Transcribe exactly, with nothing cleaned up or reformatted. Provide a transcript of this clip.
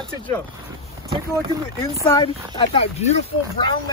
Take a look in the inside at that beautiful brown.